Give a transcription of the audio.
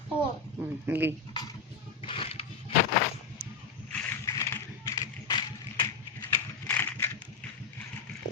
हो. लिही.